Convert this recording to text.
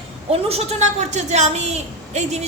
অনুশোচনা করছে যে আমি এই জিনিস।